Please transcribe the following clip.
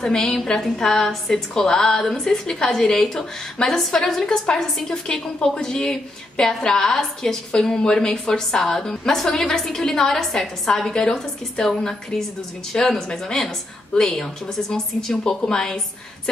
Também pra tentar ser descolada, não sei explicar direito, mas essas foram as únicas partes assim que eu fiquei com um pouco de pé atrás, que acho que foi um humor meio forçado. Mas foi um livro assim que eu li na hora certa, sabe? Garotas que estão na crise dos 20 anos, mais ou menos, leiam, que vocês vão se sentir um pouco mais, sei